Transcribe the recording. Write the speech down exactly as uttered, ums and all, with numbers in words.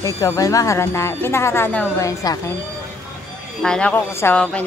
Ikaw ba, maharana? Pinaharana mo ba yan sa akin? Kala ko kung sa.